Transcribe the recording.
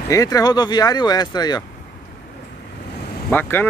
Entre a rodoviária e o Extra aí, ó. Bacana.